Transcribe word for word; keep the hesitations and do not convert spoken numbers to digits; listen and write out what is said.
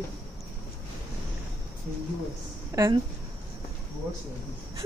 In U S. And? Works like this.